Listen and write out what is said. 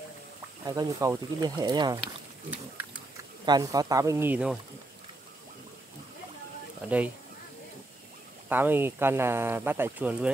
Ai có nhu cầu thì cứ liên hệ nha. Cân có 80.000 thôi. Ở đây 80.000 cân là bắt tại chuồng luôn.